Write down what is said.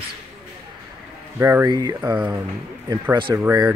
Very impressive rarity.